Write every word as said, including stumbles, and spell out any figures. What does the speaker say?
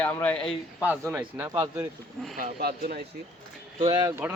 আমরা এই পাঁচজন আইছি না, পাঁচজনই তো, হ্যাঁ পাঁচজন আইছি। তো ঘটনা।